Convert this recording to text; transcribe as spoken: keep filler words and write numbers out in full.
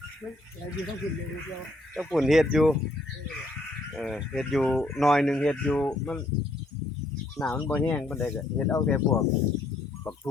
มันอยู่ทั้งคุณเลยเดียว เจ้าปุ่นเฮ็ดอยู่ เออเฮ็ดอยู่หน่อยหนึงเฮ็ดอยู่มัน น้ำมันบ่แห้งปานใดก็เฮ็ดเอาแต่พวก บัก